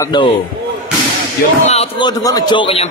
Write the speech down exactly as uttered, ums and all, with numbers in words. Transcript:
ដូយកមកធ្ងន់ធ្ងន់មកចូលកញ្ញា។